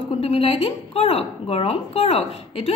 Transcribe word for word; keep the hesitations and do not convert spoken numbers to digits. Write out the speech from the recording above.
কোনটো মিলাই দিম? কৰক, গৰম কৰক। এইটো।